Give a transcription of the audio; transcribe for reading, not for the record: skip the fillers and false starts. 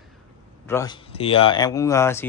Rồi thì em cũng xin.